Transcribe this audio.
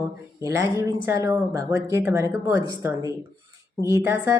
ఎలా జీవించాలో భగవద్గీత మనకు బోధిస్తోంది. గీతాసారం.